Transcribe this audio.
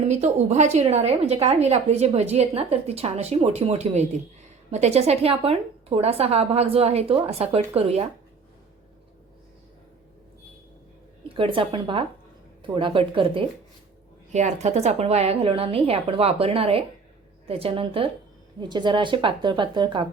मी तो उभा चिरणार आहे, म्हणजे काय होईल, आपली जे भजी आहेत ना तर ती छान अशी मोठी मोठी मिळतील. मग त्याच्यासाठी आपण थोडासा हा भाग जो आहे तो असा कट करूया. इकडचा पण भाग थोडा कट करते. हे अर्थातच आपण वाया घालवणार नाही, हे आपण वापरणार आहे. त्याच्यानंतर ह्याचे जरा असे पातळ पातळ काप.